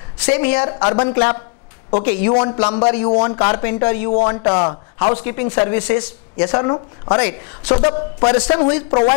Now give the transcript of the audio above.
Same here, UrbanClap. Okay, you want plumber, you want carpenter, you want housekeeping services. Yes or no? All right. So the person who is providing